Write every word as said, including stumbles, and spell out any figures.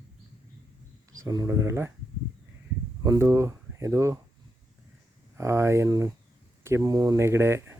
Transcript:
So ನೋಡಿದ್ರಲ್ಲ, ಒಂದು ಇದು ಏನು ಕೆಮ್ಮು, ನೆಗಡೆ.